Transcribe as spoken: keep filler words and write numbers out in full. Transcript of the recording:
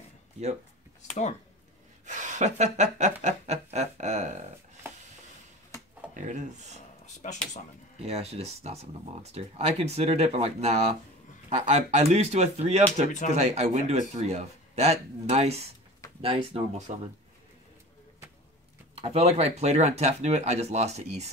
Yep. Storm. There it is. Uh, special summon. Yeah, I should just not summon a monster. I considered it, but I'm like, nah. I, I, I lose to a three of because I, I win to a three of. That nice, nice normal summon. I felt like if I played around Tefnuit, I just lost to Issa.